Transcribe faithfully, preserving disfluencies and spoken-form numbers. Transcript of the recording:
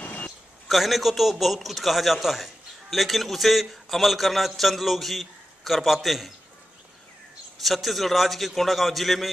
कहने को तो बहुत कुछ कहा जाता है, लेकिन उसे अमल करना चंद लोग ही कर पाते हैं। छत्तीसगढ़ राज्य के कोंडागांव जिले में।